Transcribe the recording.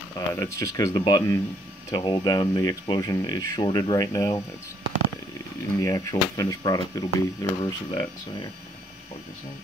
That's just because the button to hold down the explosion is shorted right now. It's in the actual finished product, it'll be the reverse of that. So here, plug this in.